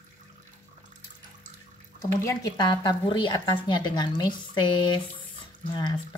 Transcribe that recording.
Kemudian kita taburi atasnya dengan meses. Nah,